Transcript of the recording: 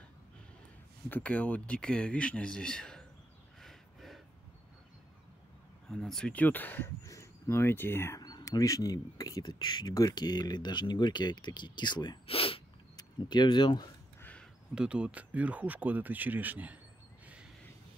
Вот такая вот дикая вишня здесь. Она цветет, но эти вишни какие-то чуть-чуть горькие или даже не горькие, а такие кислые. Вот я взял вот эту вот верхушку от этой черешни.